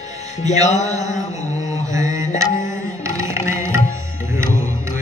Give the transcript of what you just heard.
या मोहन की मैं रूप।